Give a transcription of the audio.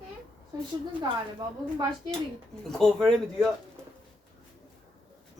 Şaşırdın galiba. Bugün başka yere gittin. Kuaföre mi diyor?